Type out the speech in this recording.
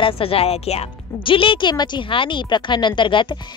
सजाया गया। जिले के मटिहानी प्रखंड अंतर्गत।